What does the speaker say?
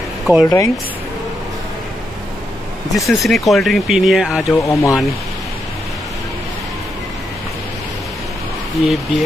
Cold drinks, जिस जिसने cold drink पीनी है आ जाओ ओमान। ये।